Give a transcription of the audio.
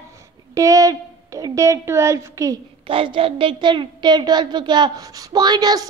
Day 12 की। कैसे देखते हैं डे 12 पे क्या स्पाइनस।